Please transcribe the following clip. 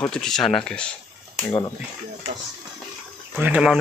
Itu di sana, guys. Ning kono. Di atas. Boleh nek mau.